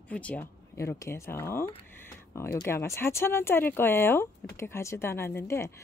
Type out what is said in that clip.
예쁘죠? 이렇게 해서 여기 아마 4,000원짜리일 거예요. 이렇게 가져다 놨는데.